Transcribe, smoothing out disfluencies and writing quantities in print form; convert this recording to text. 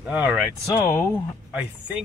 All right, so I think